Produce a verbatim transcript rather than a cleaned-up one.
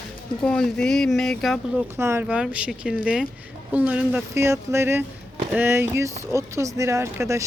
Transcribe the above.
Goldie mega bloklar var bu şekilde. Bunların da fiyatları yüz otuz lira arkadaşlar.